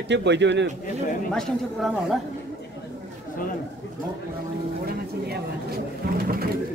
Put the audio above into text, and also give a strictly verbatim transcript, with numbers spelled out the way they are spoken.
Tape भइदियो भने masking tape ओडामा होला।